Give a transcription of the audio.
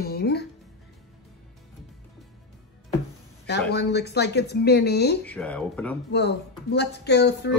That one looks like it's mini. Should I open them? Well, let's go through.